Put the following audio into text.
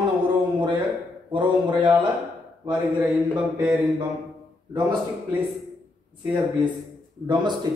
உறவு முறையால் வருகிற இன்பம் பேரின்பம். Domestic bliss sheer bliss. Domestic.